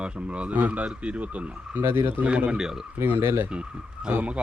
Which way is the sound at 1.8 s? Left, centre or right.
Right.